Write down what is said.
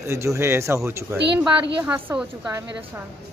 जो है ऐसा हो चुका है? 3 बार ये हादसा हो चुका है मेरे साथ।